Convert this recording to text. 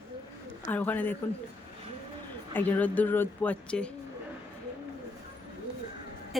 আর ওখানে দেখুন একজন রোদ্দুর রোদ পোয়াচ্ছে।